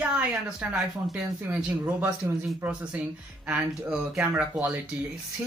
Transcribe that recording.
Yeah, I understand iPhone 10's imaging, robust imaging processing and camera quality.